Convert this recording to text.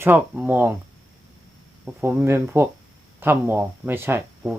ชอบมอง ผมเป็นพวกถ้ำมองไม่ใช่กู